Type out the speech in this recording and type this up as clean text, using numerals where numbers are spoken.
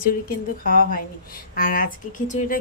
খিচুড়ি কিন্তু খাওয়া হয়নি। আর আজকে খিচুড়িটা।